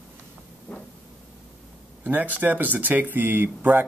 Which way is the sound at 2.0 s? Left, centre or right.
Right.